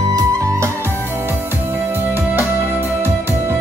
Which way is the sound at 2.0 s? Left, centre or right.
Right.